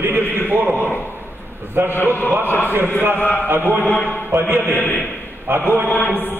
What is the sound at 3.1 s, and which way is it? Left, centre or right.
Speech, left.